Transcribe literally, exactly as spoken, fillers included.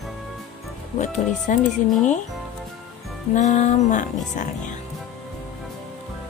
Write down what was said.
Buat tulisan di sini nama misalnya.